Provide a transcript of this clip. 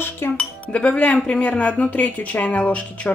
Добавляем примерно 1/3 чайной ложки черного.